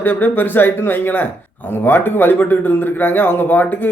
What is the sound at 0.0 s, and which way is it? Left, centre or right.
A man's voice, left.